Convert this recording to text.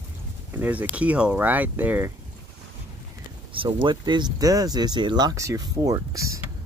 And there's a keyhole right there. So what this does is it locks your forks.